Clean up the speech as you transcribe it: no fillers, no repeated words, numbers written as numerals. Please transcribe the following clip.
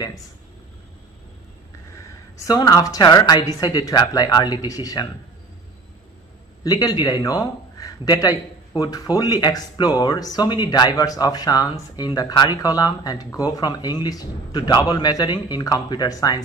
Soon after, I decided to apply early decision. Little did I know that I would fully explore so many diverse options in the curriculum and go from English to double majoring in computer science.